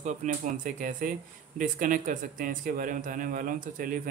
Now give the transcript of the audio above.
को अपने फ़ोन से कैसे डिस्कनेक्ट कर सकते हैं इसके बारे में बताने वाला हूं। तो चलिए।